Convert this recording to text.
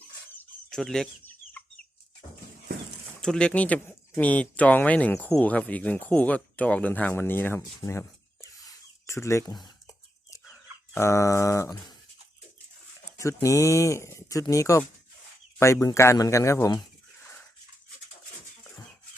ชุดเล็ก ชุดเล็กนี่จะมีจองไว้หนึ่งคู่ครับ อีกหนึ่งคู่ก็จะออกเดินทางวันนี้นะครับนี่ครับ ชุดเล็ก ชุดนี้ก็ ไปบึงการเหมือนกันครับผม